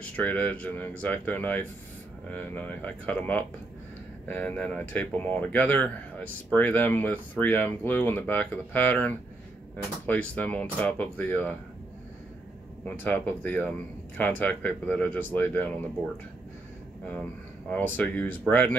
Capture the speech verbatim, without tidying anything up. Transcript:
Straight edge and an X-Acto knife, and I, I cut them up, and then I tape them all together. I spray them with three M glue on the back of the pattern and place them on top of the uh, on top of the um, contact paper that I just laid down on the board. Um, I also use brad